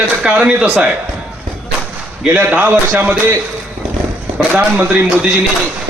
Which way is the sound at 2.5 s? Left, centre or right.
Right.